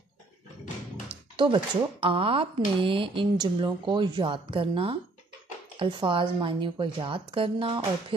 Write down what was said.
तो बच्चों, आपने इन जुमलों को याद करना, अल्फाज मायने को याद करना और फिर।